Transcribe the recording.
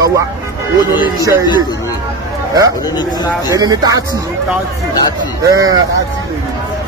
Wa owó tó ní iṣẹ́ ilé. Èmi ní 30. 30.